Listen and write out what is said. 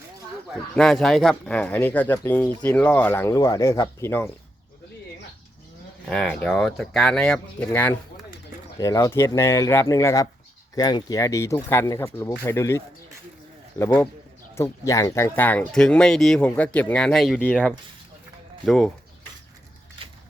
น่าใช้ครับ อันนี้ก็จะเป็นซีลล้อหลังรั่วเด้อครับ พี่น้อง เดี๋ยวจัดการนะครับเก็บงาน เดี๋ยวเรา test ในระดับหนึ่งแล้วครับ เครื่องเกียร์ดีทุกคันนะครับ ระบบไฮดรอลิก ระบบทุกอย่างต่างๆ ถึงไม่ดีผมก็เก็บงานให้อยู่ดีนะครับ ดู